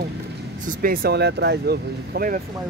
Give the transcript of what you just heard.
Suspensão ali atrás. Calma aí, vai fumar.